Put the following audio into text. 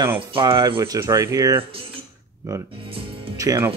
Channel 5, which is right here. Go to channel